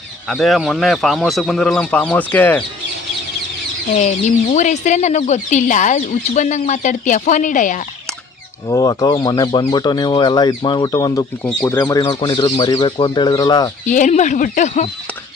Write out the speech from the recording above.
ಅದೇ ಮೊನ್ನೆ ಫಾರ್ಮ್ ಹೌಸಿಗೆ ಬಂದಿರಲ್ಲ ನಮ್ಮ ಫಾರ್ಮ್ ಹೌಸ್ಗೆ. ಏ, ನಿಮ್ಮ ಊರ ಹೆಸ್ರೇ ನನಗೆ ಗೊತ್ತಿಲ್ಲ, ಹುಚ್ಚು ಬಂದಂಗೆ ಮಾತಾಡ್ತೀಯ. ಫೋನ್ ಇಡಯ್ಯ. ಓ ಅಕ್ಕ, ಮೊನ್ನೆ ಬಂದ್ಬಿಟ್ಟು ನೀವು ಎಲ್ಲ ಇದು ಮಾಡ್ಬಿಟ್ಟು ಒಂದು ಕುದುರೆ ಮರಿ ನೋಡ್ಕೊಂಡು ಇದ್ರದ್ದು ಮರಿಬೇಕು ಅಂತ ಹೇಳಿದ್ರಲ್ಲ. ಏನು ಮಾಡ್ಬಿಟ್ಟು?